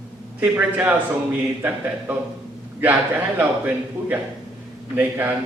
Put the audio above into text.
ที่พระเจ้าทรงมีตั้งแต่ต้น อยากจะให้เราเป็นผู้ใหญ่ ในการ